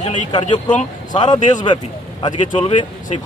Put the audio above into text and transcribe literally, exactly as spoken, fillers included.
জন্য এই কার্যক্রম সারা দেশব্যাপী আজকে চলবে। সেই।